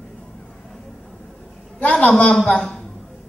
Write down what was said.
Ghana mamba.